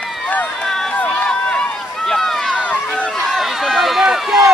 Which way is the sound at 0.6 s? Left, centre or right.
Centre.